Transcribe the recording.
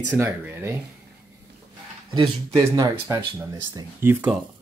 To know, really. There's no expansion on this thing. You've got